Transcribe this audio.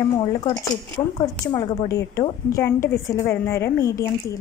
മുകളിൽ കുറച്ച് ഉപ്പും കുറച്ച് മുളക് പൊടി ഇട്ടു. 2 വിസിൽ വരുന്നവരെ മീഡിയം തീയിൽ.